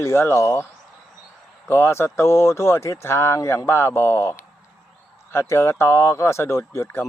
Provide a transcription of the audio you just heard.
เหลือหลอ ก่อศัตรูทั่วทิศทางอย่างบ้าบอ ถ้าเจอตอก็สะดุดหยุดกำ